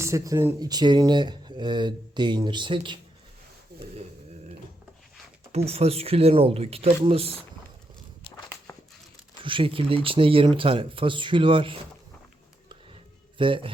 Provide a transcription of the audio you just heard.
Setinin içeriğine değinirsek, bu fasiküllerin olduğu kitabımız şu şekilde, içinde 20 tane fasikül var ve